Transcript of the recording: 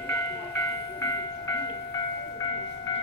(no speech)